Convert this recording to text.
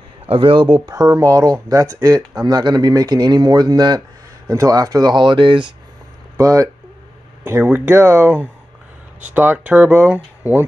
Available per model. That's it. I'm not going to be making any more than that until after the holidays. But here we go. Stock turbo, 1.